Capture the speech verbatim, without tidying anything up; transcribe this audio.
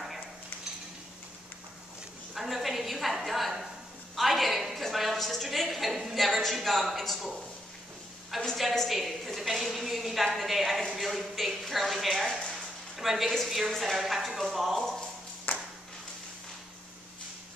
I don't know if any of you had it done. I did it because my older sister did, and I never chewed gum in school. I was devastated because if any of you knew me back in the day, I had really big curly hair. And my biggest fear was that I would have to go bald.